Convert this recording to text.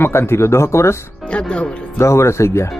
મકાનથી રહ્યો? 10 વર્ષ? 10 વર્ષ. 10 વર્ષ થઈ ગયા.